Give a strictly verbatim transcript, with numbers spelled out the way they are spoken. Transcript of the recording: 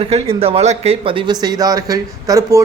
இந்த வழக்கை பதிவு செய்தார்கள். தற்போது.